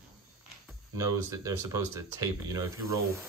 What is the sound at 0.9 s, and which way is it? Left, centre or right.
Speech, centre.